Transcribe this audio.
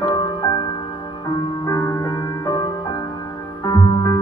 (no speech)